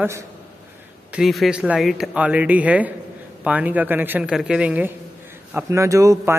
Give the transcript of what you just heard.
3 phase light already है, पानी का कनेक्शन करके देंगे। अपना जो।